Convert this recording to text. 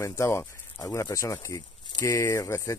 Comentaban algunas personas que qué receta.